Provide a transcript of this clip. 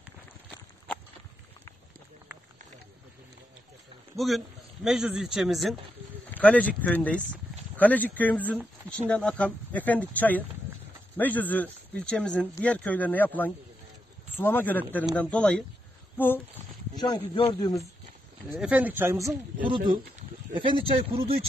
Bugün Meclüs ilçemizin Kalecik köyündeyiz. Kalecik köyümüzün içinden akan Efendik Çayı, Meclüsü ilçemizin diğer köylerine yapılan sulama göletlerinden dolayı bu şu anki gördüğümüz Efendik çayımızın kuruduğu. Efendik çayı kuruduğu için